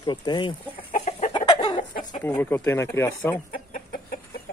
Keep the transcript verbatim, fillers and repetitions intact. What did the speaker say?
Que eu tenho, as pulvas que eu tenho na criação.